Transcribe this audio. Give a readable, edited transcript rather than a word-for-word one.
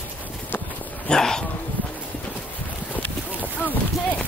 Yeah. Oh, shit.